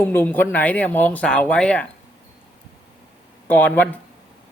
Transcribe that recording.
หนุ่มๆคนไหนเนี่ยมองสาวไว้อะ ก่อนวัน